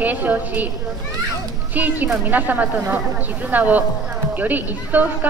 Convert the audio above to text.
継承し、地域の皆様との絆をより一層深